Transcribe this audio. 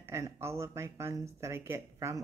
And all of my funds that I get from